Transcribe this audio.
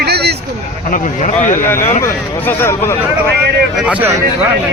అన్న కొంచెం వెనక్కి. అటు.